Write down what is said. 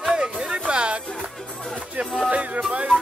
Hey, hit it back.